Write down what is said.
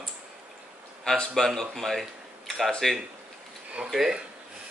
Husband of my cousin. Okay.